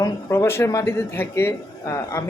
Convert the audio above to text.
এবং প্রবাসের মাটিতে থাকে আমি।